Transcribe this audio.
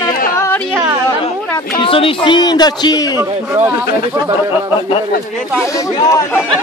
Ci sono i sindaci!